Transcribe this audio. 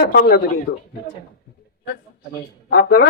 সামনে আছে কিন্তু আপনারা।